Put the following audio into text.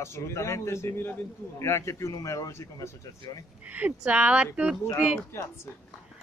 Assolutamente sì. 2021. E anche più numerosi come associazioni. Ciao a tutti. Ciao. Piazze.